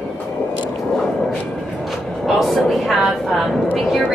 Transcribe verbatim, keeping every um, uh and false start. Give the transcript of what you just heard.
Also, we have um, figure.